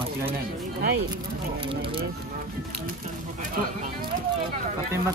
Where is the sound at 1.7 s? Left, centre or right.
Centre.